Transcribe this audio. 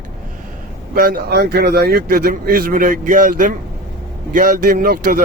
Ben Ankara'dan yükledim, İzmir'e geldim. Geldiğim noktada